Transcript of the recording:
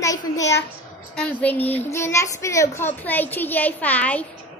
Nathan here. And Vinny. In the next video called Play GTA 5.